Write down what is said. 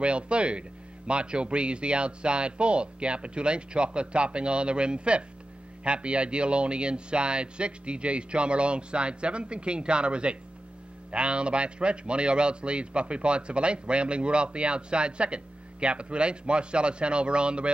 Rail third. Macho Breeze the outside fourth. Gap of 2 lengths. Chocolate Topping on the rim fifth. Happy Ideal on the inside sixth. DJ's Charmer alongside seventh, and King Tonner is eighth. Down the backstretch, Money or Else leads by 3 parts of a length. Rambling Rudolph the outside second. Gap of 3 lengths. Marcellus Hanover on the rail.